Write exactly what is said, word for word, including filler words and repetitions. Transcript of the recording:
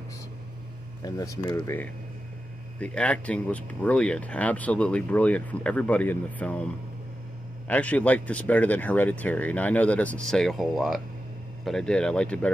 In this movie. The acting was brilliant, absolutely brilliant from everybody in the film. I actually liked this better than Hereditary. Now, I know that doesn't say a whole lot, but I did. I liked it better.